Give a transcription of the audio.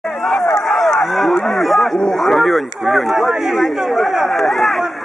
Леньку, Леньку.